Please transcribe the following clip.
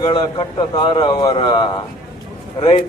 ಕಟ್ಟತಾರ ಅವರ ರೈತ.